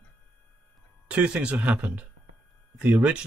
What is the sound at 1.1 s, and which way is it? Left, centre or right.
Speech, centre.